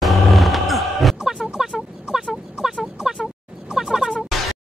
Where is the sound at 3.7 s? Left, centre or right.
Centre.